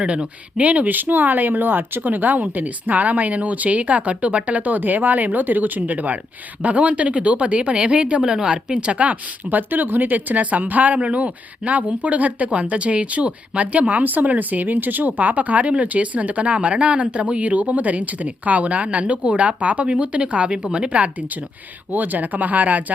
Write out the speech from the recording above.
నేను విష్ణు ఆలయంలో అర్చకునుగా ఉంటిని. స్నానమైనను చేయక కట్టుబట్టలతో దేవాలయంలో తిరుగుచుండెడివాడు. భగవంతునికి ధూపదీప నైవేద్యములను అర్పించక భక్తులు గుని తెచ్చిన సంభారములను నా ఉంపుడుగత్తెకు అందజేయుచు మద్య మాంసములను సేవించుచు పాపకార్యములు చేసినందుకు నా మరణానంతరము ఈ రూపము ధరించుతిని. కావున నన్ను కూడా పాప విముక్తిని కావింపుమని ప్రార్థించును. ఓ జనక మహారాజా!